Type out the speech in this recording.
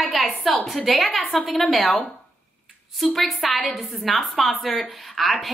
All right guys, so today I got something in the mail. Super excited. This is not sponsored. I